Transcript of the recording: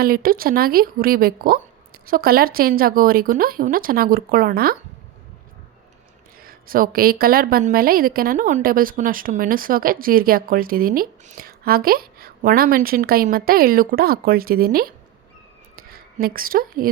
ಅಲ್ಲಿಟ್ಟು ಚೆನ್ನಾಗಿ ಹುರಿಬೇಕು. So colour change ಆಗೋವರೆಗೂ ಇವನ್ನ ಚೆನ್ನಾಗಿ ಹುರ್ಕೊಳ್ಳೋಣ. ಸೊ ಓಕೆ, ಈ ಕಲರ್ ಬಂದಮೇಲೆ ಇದಕ್ಕೆ ನಾನು 1 ಟೇಬಲ್ ಸ್ಪೂನ್ ಅಷ್ಟು ಮೆಣಸು ಹಾಗೆ ಜೀರಿಗೆ ಹಾಕ್ಕೊಳ್ತಿದ್ದೀನಿ. ಹಾಗೆ ಒಣ ಮೆಣಸಿನ್ಕಾಯಿ ಮತ್ತು ಎಳ್ಳು ಕೂಡ ಹಾಕ್ಕೊಳ್ತಿದ್ದೀನಿ. ನೆಕ್ಸ್ಟು.